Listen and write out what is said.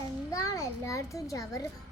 എന്താണ് എല്ലായിടത്തും ചവറ്?